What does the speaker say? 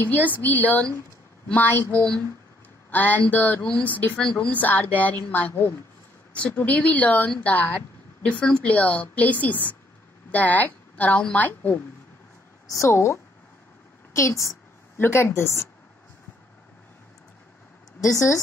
Previous we learned my home and the rooms, different rooms are there in my home. So today we learn that different places that around my home. So kids, look at this. This is